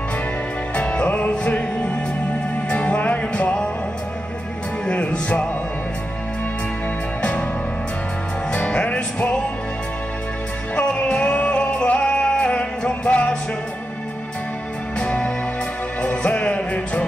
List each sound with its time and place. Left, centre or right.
0.7 s music: left
4.8 s music: centre
7.2 s music: left
8.5 s music: centre
10.8 s music: centre
15.0 s music: centre